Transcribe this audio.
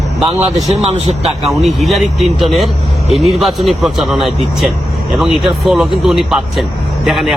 বাংলাদেশের মানুষের টাকা উনি হিলারি ক্লিন্টনের এই নির্বাচনী প্রচারণায় দিচ্ছেন এবং এটার ফলও কিন্তু উনি পাচ্ছেন। দেখেন।